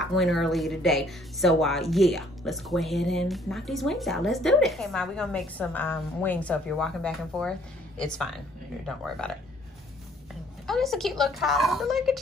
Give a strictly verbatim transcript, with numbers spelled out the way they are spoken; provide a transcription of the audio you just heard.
Went earlier today. So uh, yeah, let's go ahead and knock these wings out. Let's do this. Okay, Ma, we're gonna make some um, wings. So if you're walking back and forth, it's fine. Don't worry about it. Oh, that's a cute little collar. Look at